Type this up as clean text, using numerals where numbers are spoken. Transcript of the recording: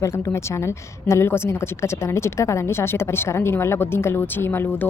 Welcome to my channel. నల్లుల కోసం నేను ఒక చిట్కా చెప్తానండి. చిట్కా కాదండి, శాశ్వత పరిష్కారం. దీనివల్ల బొద్దింకలు, చీమలు,